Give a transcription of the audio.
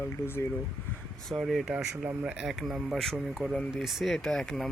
To 0. Sorry, এটা আসলে আমরা 1 নাম্বার সমীকরণ দিয়েছি, এটা 1 নাম্বার।